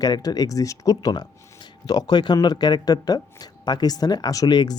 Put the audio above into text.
Character exist করতো না। তো অক্ষয় খান্নার ক্যারেক্টারটা পাকিস্তানে আসলে।